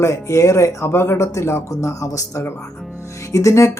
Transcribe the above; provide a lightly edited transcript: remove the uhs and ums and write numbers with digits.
ഏറെ അപകടത്തിലാക്കുന്ന അവസ്ഥകളാണ്. ഇതിനെ.